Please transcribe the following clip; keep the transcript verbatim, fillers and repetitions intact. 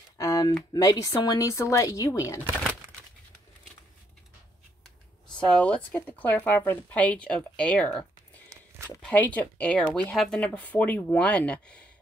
Um, maybe someone needs to let you in. So let's get the clarifier for the Page of Air. The Page of Air. We have the number forty-one.